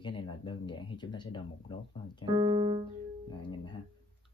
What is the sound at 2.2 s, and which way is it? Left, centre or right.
Piano, centre.